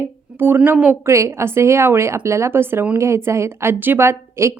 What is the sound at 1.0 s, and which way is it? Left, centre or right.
A woman's voice, right.